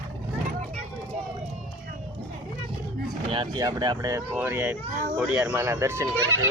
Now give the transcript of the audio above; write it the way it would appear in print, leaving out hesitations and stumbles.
ત્યાંથી આપણે ખોડિયાર માના દર્શન કરીશું.